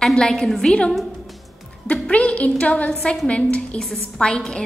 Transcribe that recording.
And like in Veeram, the pre-interval segment is a spike